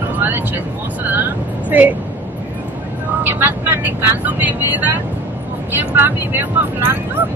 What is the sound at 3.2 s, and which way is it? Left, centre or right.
Vehicle, right.